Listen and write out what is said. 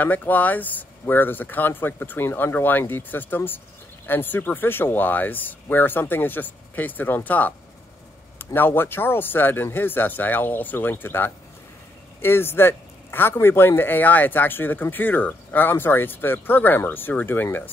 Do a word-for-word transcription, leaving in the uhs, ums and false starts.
Lies, where there's a conflict between underlying deep systems, and superficial lies, where something is just pasted on top. Now, what Charles said in his essay, I'll also link to that, is that how can we blame the A I? It's actually the computer. Uh, I'm sorry, it's the programmers who are doing this.